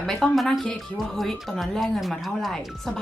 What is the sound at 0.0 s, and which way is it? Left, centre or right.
Speech, centre.